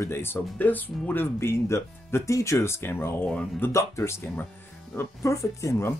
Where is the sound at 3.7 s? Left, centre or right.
Left.